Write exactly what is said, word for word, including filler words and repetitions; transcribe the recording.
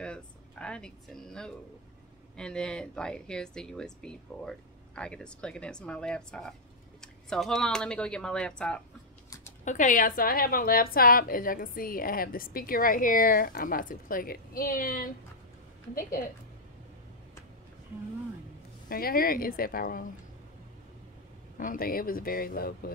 Because I need to know. And then, like, here's the U S B port. I can just plug it into my laptop. So hold on, let me go get my laptop. Okay, y'all, so I have my laptop. As y'all can see, I have the speaker right here. I'm about to plug it in. I think it... Are y'all hear it? Is that power on? I don't think it was very low, but...